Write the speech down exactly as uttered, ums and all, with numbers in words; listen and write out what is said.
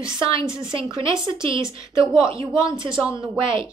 Signs and synchronicities that what you want is on the way.